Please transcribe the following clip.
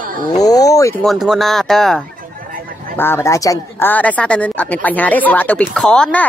អូយធ្ងន់ធ្ងន់ណាតើបាទបដាចេញអឺដោយសារតែអត់មានបញ្ហាទេសេវាទៅពីខនណា។